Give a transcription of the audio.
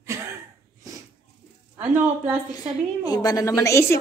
Ano, plastic sabihin mo. Iba na naman naisip.